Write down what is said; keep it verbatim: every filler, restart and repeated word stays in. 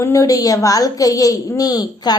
உன்னுடைய வாழ்க்கையை நீ.